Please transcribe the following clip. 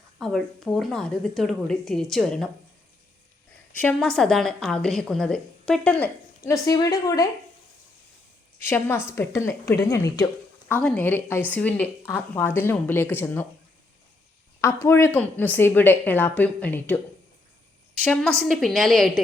അവൾ പൂർണ്ണ ആരോഗ്യത്തോടു കൂടി തിരിച്ചു വരണം. ഷമ്മാസ് അതാണ് ആഗ്രഹിക്കുന്നത്. പെട്ടെന്ന് നുസൈബയുടെ കൂടെ. ഷമ്മാസ് പെട്ടെന്ന് പിടഞ്ഞെണീറ്റു. അവൻ നേരെ ICUവിന്റെ ആ വാതിലിന് മുമ്പിലേക്ക് ചെന്നു. അപ്പോഴേക്കും നുസൈബയുടെ എളാപ്പയും എണീറ്റു. ഷമ്മാസിന്റെ പിന്നാലെയായിട്ട്.